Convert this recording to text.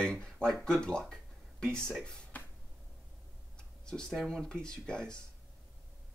Like, good luck. Be safe. So stay in one piece, you guys.